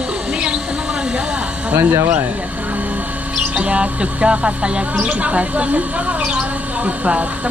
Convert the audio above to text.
Ini yang seneng orang Jawa. Orang Jawa ya? Iya, seneng kayak Jogja, kayak gini di Batem. Di Batem.